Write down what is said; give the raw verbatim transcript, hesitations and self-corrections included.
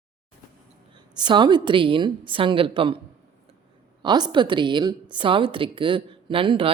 சாவித்திரியின் சங்கல்பம். ஆஸ்பத்திரியில் சாவித்திரிக்கு நன்றாய்.